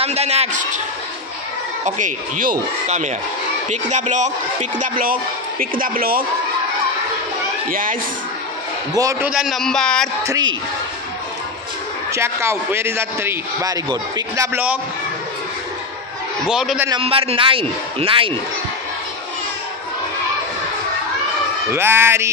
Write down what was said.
Come the next. Okay, you come here. Pick the block, pick the block, pick the block. Yes. Go to the number 3. Check out where is the 3. Very good. Pick the block. Go to the number 9. 9. Very